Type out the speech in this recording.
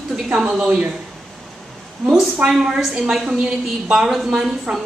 to become a lawyer. Most farmers in my community borrowed money from